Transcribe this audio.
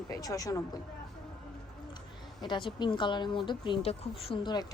690। এটা আছে পিঙ্ক কালারের মধ্যে, প্রিন্টটা খুব সুন্দর একটা।